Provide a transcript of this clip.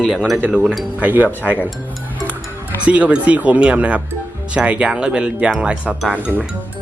เหลืองก็น่าจะรู้นะ ใครที่แบบใช้กัน ซี่ก็เป็นซี่โครเมียมนะครับใช่ยางก็เป็นยางลายซาตานเห็นไหม